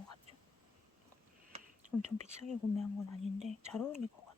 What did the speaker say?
같죠? 엄청 비싸게 구매한 건 아닌데 잘 어울릴 것 같아요.